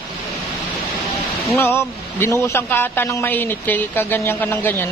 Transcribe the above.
No, binuhusan ka ata ng mainit kaya kaganyan ka ng ganyan.